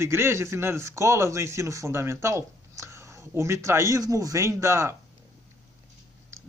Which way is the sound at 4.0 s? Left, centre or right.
Right.